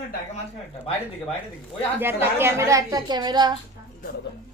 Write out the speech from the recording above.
মাঝখানেরটা, বাইরের দিকে, বাইরের দিকে, ওই একটা ক্যামেরা, একটা ক্যামেরা।